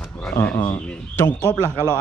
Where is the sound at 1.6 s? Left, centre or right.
Left.